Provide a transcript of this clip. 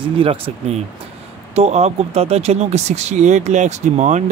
Easily रख सकते हैं। तो आपको बताता चलूँ कि 68 लाख डिमांड।